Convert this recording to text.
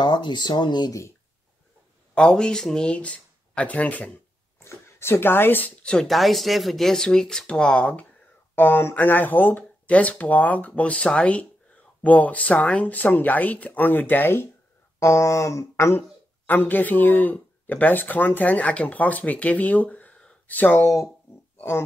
Dog is so needy. Always needs attention. So guys, that is it for this week's blog. And I hope this blog will shine some light on your day. I'm giving you the best content I can possibly give you. So,